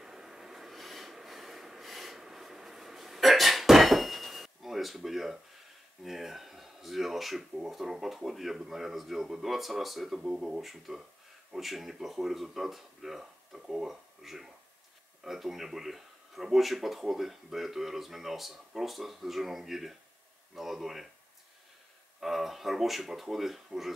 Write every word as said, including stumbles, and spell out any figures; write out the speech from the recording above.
Ну, если бы я не сделал ошибку во втором подходе, я бы, наверное, сделал бы двадцать раз, и это был бы, в общем-то, очень неплохой результат для такого жима. Это у меня были рабочие подходы, до этого я разминался просто с жимом гири на ладони. А рабочие подходы уже